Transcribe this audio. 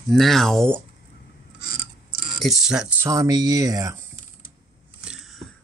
Now, it's that time of year.